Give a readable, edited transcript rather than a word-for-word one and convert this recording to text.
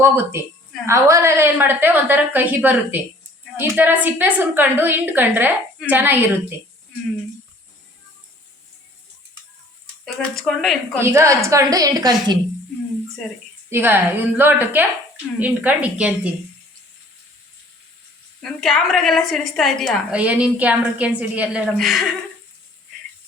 ಹೋಗುತ್ತೆ. ಆ ಹೋದಾಗ ಏನ್ ಮಾಡುತ್ತೆ, ಒಂಥರ ಕಹಿ ಬರುತ್ತೆ. ಈ ತರ ಸಿಪ್ಪೆ ಸುಲ್ಕೊಂಡು ಹಿಂಡ್ಕೊಂಡ್ರೆ ಚೆನ್ನಾಗಿರುತ್ತೆ. ಇವಾಗ ಹಚ್ಕೊಂಡು ಹಿಂಡ್ಕೊಂಡು. ಈಗ ಹಚ್ಕೊಂಡು ಹಿಂಡ್ಕೊಂತೀನಿ. ಸರಿ. ಈಗ ಒಂದ್ ಲೋಟಕ್ಕೆ ಹಿಂಡ್ಕೊಂಡು ಇಕ್ಕೊಂತೀನಿ. ನನ್ ಕ್ಯಾಮ್ರಾಗೆಲ್ಲ ಸಿಡಿಸ್ತಾ ಇದೀಯಾ? ಅಯ್ಯ, ನಿನ್ ಕ್ಯಾಮ್ರಕ್ಕೆ ಏನ್ ಸಿಡಿಯಲ್ಲ ಹೇಳಮ್ಮ.